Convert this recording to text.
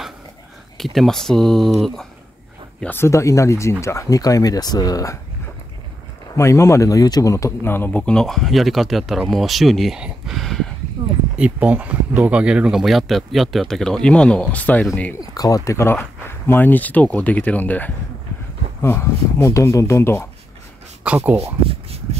来てます。安田稲荷神社、2回目です。まあ今までの YouTube の僕のやり方やったらもう週に1本動画上げれるのがもうやっとやっとやったけど、今のスタイルに変わってから毎日投稿できてるんで、うん、もうどんどんどんどん過去。